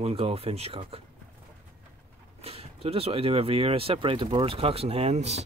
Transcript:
One goldfinch cock. So this is what I do every year. I separate the birds, cocks and hens.